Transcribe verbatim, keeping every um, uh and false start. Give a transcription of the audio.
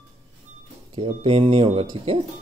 Okay, अब pen नहीं होगा, ठीक है।